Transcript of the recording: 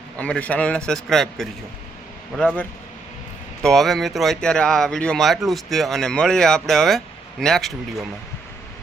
અમારી ચેનલને સબસ્ક્રાઈબ કરજો, બરાબર? તો હવે મિત્રો, અત્યારે આ વિડીયોમાં આટલું જ તે અને મળીએ આપણે હવે નેક્સ્ટ વિડીયોમાં.